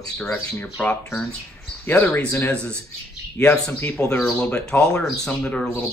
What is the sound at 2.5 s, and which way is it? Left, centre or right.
Speech, centre.